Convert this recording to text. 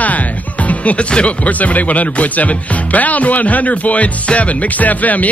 Let's do it. 478-100.7, pound 100.7, Mix FM.